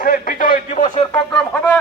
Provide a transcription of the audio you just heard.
সেই বিজয় দিবসের প্রোগ্রাম হবে।